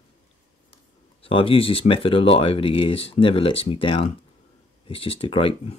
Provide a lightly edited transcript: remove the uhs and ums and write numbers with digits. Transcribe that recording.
So I've used this method a lot over the years, never lets me down. It's just a great